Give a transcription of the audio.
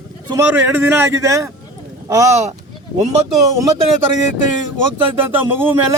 ಸುಮಾರು 2 ದಿನ ಆಗಿದೆ. ಆ 9ನೇ ತರಗತಿ ಹೋಗ್ತಾ ಇದ್ದಂಥ ಮಗು ಮೇಲೆ.